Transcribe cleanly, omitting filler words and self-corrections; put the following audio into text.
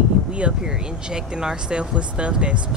We up here injecting ourselves with stuff that's